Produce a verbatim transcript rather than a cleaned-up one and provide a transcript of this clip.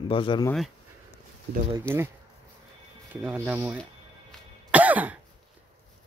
बजारमा है दबाई किने, किन भन्दा म।